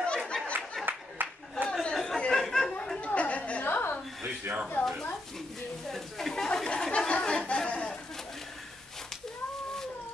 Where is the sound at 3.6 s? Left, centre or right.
Left.